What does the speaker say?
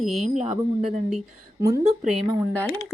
ఏం లాభం ఉండదండి. ముందు ప్రేమ ఉండాలి. మీకు.